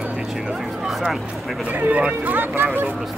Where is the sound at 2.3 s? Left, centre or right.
Right.